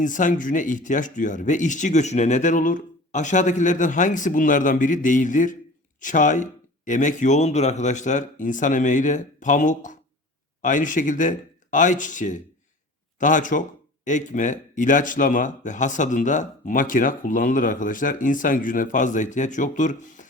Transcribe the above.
İnsan gücüne ihtiyaç duyar ve işçi göçüne neden olur. Aşağıdakilerden hangisi bunlardan biri değildir? Çay, emek yoğundur arkadaşlar. İnsan emeğiyle. Pamuk, aynı şekilde ayçiçeği. Daha çok ekme, ilaçlama ve hasadında makine kullanılır arkadaşlar. İnsan gücüne fazla ihtiyaç yoktur.